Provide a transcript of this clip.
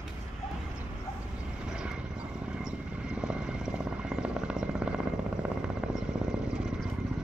(no speech)